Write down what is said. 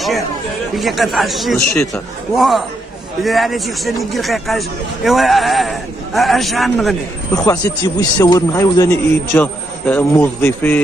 Igi qa tɛecciṭ. Cciṭan. Wah. Ida ɛla tixsan iggi lxir, iwa, acu ɣa nneɣni? Rxu Ɛzizi Ṭṭeyyeb, wi ssawaren ɣa iwdan i yeǧǧa muwaḍḍifin,